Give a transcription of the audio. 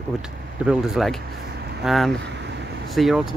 with the builder's leg, and see you all tomorrow.